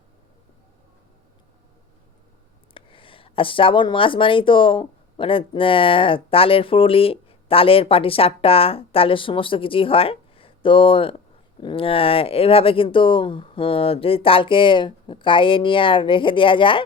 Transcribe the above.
আর শ্রাবণ মাস মানেই তো মানে তালের ফুরুলি, তালের পাটিসাপটা, তালের সমস্ত কিছুই হয়। তো এভাবে কিন্তু যদি তালকে কাইয়ে নিয়ে আর রেখে দেওয়া যায়।